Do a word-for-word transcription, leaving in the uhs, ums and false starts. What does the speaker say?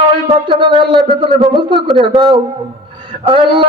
ওই বাচ্চাটার আল্লাহ বেতনের ব্যবস্থা করে দাও আল্লাহ।